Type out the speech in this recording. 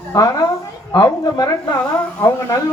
ஆனா அவங்க மிரட்டினாதான் அவங்க.